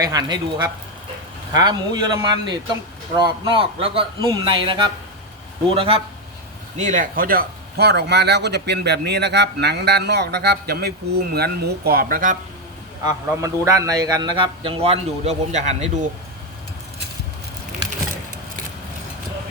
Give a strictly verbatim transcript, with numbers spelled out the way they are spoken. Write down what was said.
ไปหั่นให้ดูครับ ขาหมูเยอรมันนี่ต้องกรอบนอกแล้วก็นุ่มในนะครับ ดูนะครับ นี่แหละเขาจะทอดออกมาแล้วก็จะเป็นแบบนี้นะครับ หนังด้านนอกนะครับ จะไม่ฟูเหมือนหมูกรอบนะครับอ่ะเรามาดูด้านในกันนะครับ ยังร้อนอยู่เดี๋ยวผมจะหั่นให้ดู